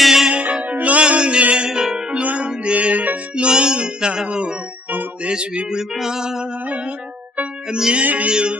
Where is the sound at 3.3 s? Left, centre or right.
Centre.